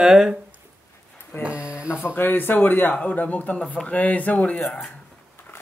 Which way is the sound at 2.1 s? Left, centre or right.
Left.